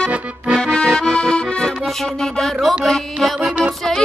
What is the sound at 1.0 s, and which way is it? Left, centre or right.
Accordion, centre.